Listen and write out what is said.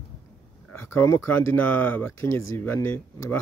Hakabamo kandi n'abakenyezi bane.